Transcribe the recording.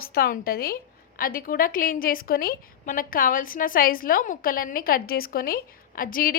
వస్తూ ఉంటుంది. అది కూడా క్లీన్ చేసుకొని మనకు కావాల్సిన సైజులో ముక్కలన్నీ కట్ చేసుకొని ఆ జీడి.